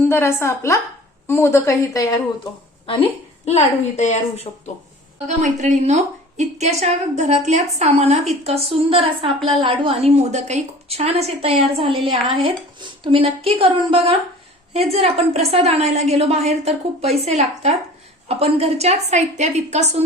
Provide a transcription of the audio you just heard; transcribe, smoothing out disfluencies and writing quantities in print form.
सुंदर असा आपला मोदकही तयार होतो आणि लाडूही तयार होऊ शकतो. बघा मैत्रिणींनो, इतक्याशा घरातल्याच सामानात इतका सुंदर असा आपला लाडू आणि मोदकही खूप छान असे तयार झालेले आहेत. तुम्ही नक्की करून बघा. हे जर आपण प्रसाद आणायला गेलो बाहेर तर खूप पैसे लागतात. आपण घरच्याच साहित्यात इतका सुंदर.